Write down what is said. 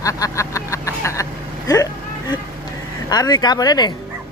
อันนี้กลับมาได้นี่